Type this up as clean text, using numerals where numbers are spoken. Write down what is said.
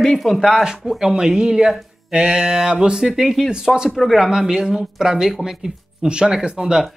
Bem fantástico, é uma ilha, você tem que só se programar mesmo para ver como é que funciona a questão da